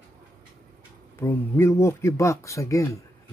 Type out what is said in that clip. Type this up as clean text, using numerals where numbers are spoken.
From Milwaukee Bucks again.